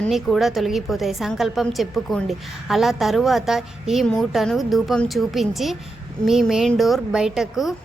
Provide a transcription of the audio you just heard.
కూడా తొలగిపోతాయి. సంకల్పం చెప్పుకోండి. అలా తరువాత ఈ మూటను ధూపం చూపించి మీ మెయిన్ డోర్ బయటకు.